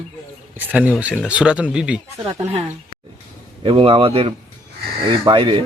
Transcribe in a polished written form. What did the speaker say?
স্থানীয় বাসিন্দা সুরাতন বিবি। সুরাতন, হ্যাঁ। এবং আমাদের এই বাইরে।